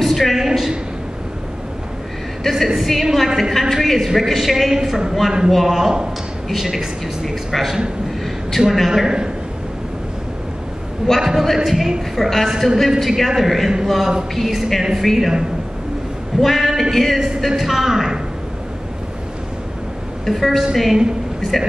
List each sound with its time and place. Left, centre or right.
0.0 s a sound: centre
2.6 s a woman's voice: centre
5.5 s a woman's voice: centre
7.2 s a woman's voice: centre
9.0 s a man's voice: centre
11.1 s a woman's voice: centre
16.3 s a woman's voice: centre
20.2 s a woman's voice: centre